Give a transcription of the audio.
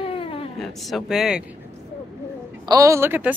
That's so big. Oh, look at this.